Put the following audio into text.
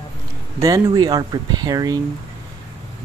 Then we are preparing.